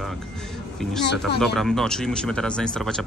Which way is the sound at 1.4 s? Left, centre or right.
Centre.